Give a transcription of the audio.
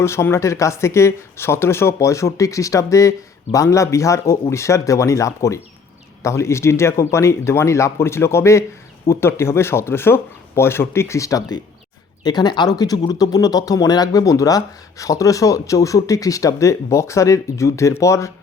সম্রাটের কাছ থেকে 1765 খ্রিস্টাব্দে বাংলা, বিহার ও উড়িষ্যার দেওয়ানি লাভ করে। তাহলে east India company দেওয়ানি লাভ করেছিল কবে? উত্তরটি হবে 1765 খ্রিস্টাব্দে। এখানে আরও কিছু গুরুত্বপূর্ণ তথ্য মনে রাখবে বন্ধুরা। 1764 খ্রিস্টাব্দে বক্সারের যুদ্ধের পর।